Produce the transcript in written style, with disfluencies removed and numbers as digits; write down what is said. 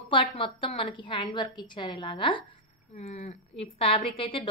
Part మొత్తం మనకి hand work ఇచ్చారు ఇలాగా. ఈ ఫ్యాబ్రిక్ అయితే.